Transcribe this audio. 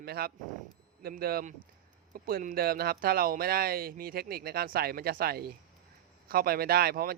ไหมครับ เดิมๆ ลูกปืนเดิมๆนะครับ ถ้าเราไม่ได้มีเทคนิคในการใส่มันจะใส่ เข้าไปไม่ได้ เพราะมัน